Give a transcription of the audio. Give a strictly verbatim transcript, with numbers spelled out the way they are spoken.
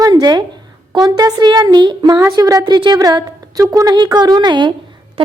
म्हणजे कोणत्या स्त्रियांनी महाशिवरात्रीचे व्रत चुकूनही करू नये? तर.